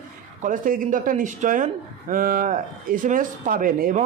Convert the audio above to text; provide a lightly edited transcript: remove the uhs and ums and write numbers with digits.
College থেকে কিন্তু একটা নিশ্চয়ন SMS পাবেন এবং।